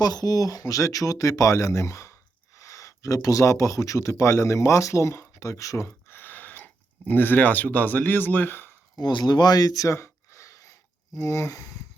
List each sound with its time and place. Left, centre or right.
0.0 s speech: left
4.1 s speech: left
6.1 s speech: left
9.5 s a sound: left
11.2 s speech: left